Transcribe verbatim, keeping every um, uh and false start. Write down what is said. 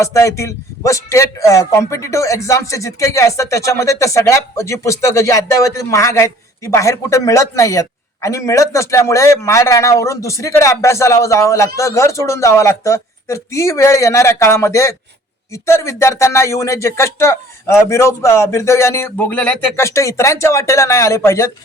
वाचता येतील व स्टेट कॉम्पिटेटिव्ह एक्झाम्सचे जितके काही असतात, त्याच्यामध्ये त्या सगळ्या जी पुस्तकं जी अद्ययावत महाग आहेत, ती बाहेर कुठे मिळत नाही आहेत आणि मिळत नसल्यामुळे माळरानावरून दुसरीकडे अभ्यासाला जावं लागतं, घर सोडून जावं लागतं. तर ती वेळ येणाऱ्या काळामध्ये इतर विद्यार्थ्यांना येऊ नये. जे कष्ट अ, बिरो अ, बिरदेव यांनी भोगलेले आहेत, ते कष्ट इतरांच्या वाटेला नाही आले पाहिजेत.